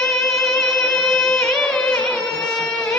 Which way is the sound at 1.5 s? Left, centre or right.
Centre.